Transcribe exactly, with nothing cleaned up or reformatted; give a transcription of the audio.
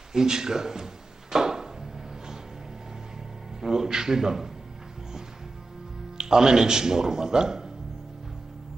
Ինչ կա։ Ոչ մի բան։ Ամեն ինչ նորմալ է։